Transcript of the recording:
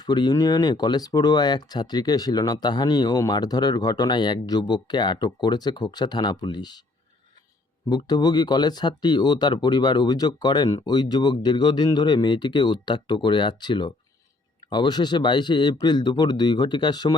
ইউনিয়নে কলেজ পড়ুয়া এক ছাত্রীকে শ্লীলতাহানি ও মারধরের ঘটনায় এক যুবককে আটক করেছে খোকসা থানা পুলিশ। ভুক্তভোগী কলেজ ছাত্রী ও তার পরিবার অভিযোগ করেন, ওই যুবক দীর্ঘদিন ধরে মেয়েটিকে উত্ত্যক্ত করে আসছিল। অবশেষে 22শে এপ্রিল দুপুর 2 ঘটিকার সময়।